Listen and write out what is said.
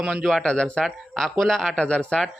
Manju 8060, Akola 8060.